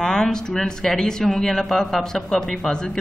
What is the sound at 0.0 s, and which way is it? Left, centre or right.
A woman's voice, centre.